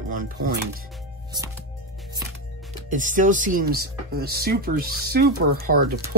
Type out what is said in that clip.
At one point, it still seems super, super hard to pull.